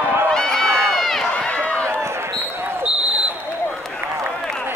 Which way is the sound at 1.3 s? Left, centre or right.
Left.